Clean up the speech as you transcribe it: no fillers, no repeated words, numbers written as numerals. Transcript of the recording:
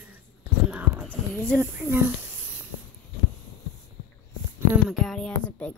I'm not allowed to be using it right now. Oh my god, he has a big